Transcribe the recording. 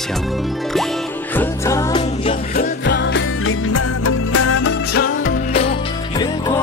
荷塘呀荷塘，你慢慢慢慢长哟，月光。